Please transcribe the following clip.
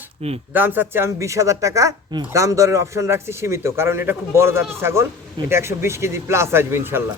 দাম চাচ্ছি আমি 20,000 টাকা। দাম দরের অপশন রাখছি সীমিত, কারণ এটা খুব বড় জাতের ছাগল, এটা 120 কেজি প্লাস আসবে ইনশাল্লাহ।